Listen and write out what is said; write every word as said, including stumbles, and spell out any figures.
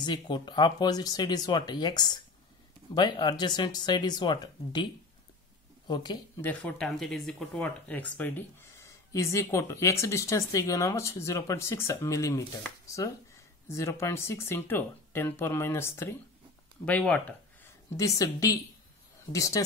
Is equal to opposite side is what? X by adjacent side is what? D. Okay, therefore tan theta is equal to what? X by D is equal to x distance they given how much? zero point six millimeter. So zero point six into ten power minus three by what? This D distance.